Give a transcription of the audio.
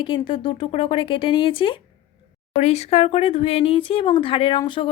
কিন্তু দু টুকরো করে কেটে নিয়েছি, পরিষ্কার করে ধুয়ে নিয়েছি এবং ধারের অংশ।